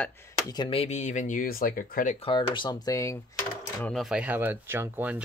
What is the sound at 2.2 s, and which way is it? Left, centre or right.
Speech, left.